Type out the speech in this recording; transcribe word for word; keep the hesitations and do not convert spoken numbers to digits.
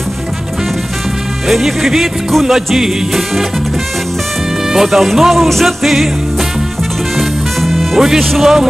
Мені квітку надії, бо давно уже ти увійшла.